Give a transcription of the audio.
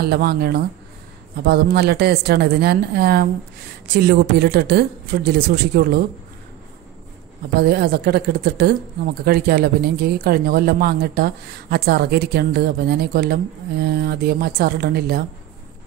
നല്ല മാങ്ങയാണ്. അപ്പോൾ അതും നല്ല ടേസ്റ്റാണ്. ഇത് ഞാൻ ചില്ലുകുപ്പിയിലിട്ടിട്ട് ഫ്രിഡ്ജിൽ സൂക്ഷിക്കുള്ളൂ. അപ്പോൾ അതൊക്കെ ഇടയ്ക്കെടുത്തിട്ട് നമുക്ക് കഴിക്കാമല്ലോ. പിന്നെ എനിക്ക് കഴിഞ്ഞ കൊല്ലം മാങ്ങയിട്ട അച്ചാറൊക്കെ ഇരിക്കുന്നുണ്ട്. അപ്പോൾ ഞാൻ ഈ കൊല്ലം അധികം അച്ചാറിടണില്ല.